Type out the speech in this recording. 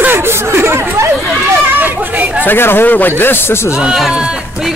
So I gotta hold it like this? This is uncomfortable.